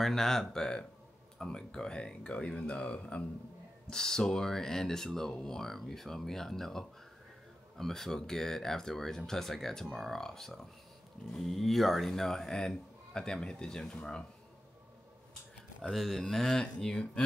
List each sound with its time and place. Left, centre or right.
0.0 s speech: centre
15.8 s speech: centre